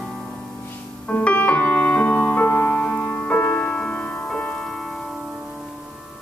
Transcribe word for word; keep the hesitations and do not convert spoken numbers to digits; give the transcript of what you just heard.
(no speech)